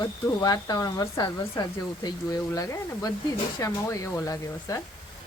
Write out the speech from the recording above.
બધું વાતાવરણ વરસાદ વરસાદ જેવું થઈ ગયું એવું લાગે અને બધી દિશામાં હોય એવો લાગે વરસાદ.